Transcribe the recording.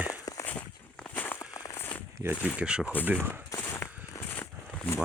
Я тільки що ходив.